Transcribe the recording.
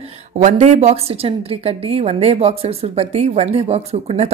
ಒಂದೇ ಬಾಕ್ಸ್ ಚಿಚಂದ್ರಿ ಕಡ್ಡಿ, ಒಂದೇ ಬಾಕ್ಸ್ ಸುರ್ಬತ್ತಿ, ಒಂದೇ ಬಾಕ್ಸ್ ಹೂಕುಂಡ.